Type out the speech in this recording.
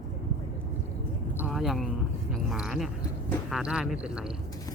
อ๋ออย่างหมาเนี่ย ทาได้ไม่เป็นไร